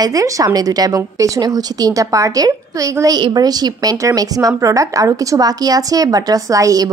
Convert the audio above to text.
সামনে দুইটা এবং পেছনে হচ্ছে তিনটা পার্টের। তো এগুলাই এবারে শিপমেন্টের ম্যাক্সিমাম প্রোডাক্ট। আরও কিছু বাকি আছে, বাটারফ্লাই।